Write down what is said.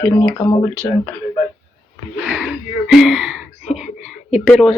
Пельміка молодчинка. І.